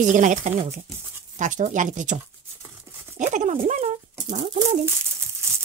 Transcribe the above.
120 ga tiqqanim yo'q, uka. Так что я ни при чем. Ertaga man bilmayman. Man qilmadim.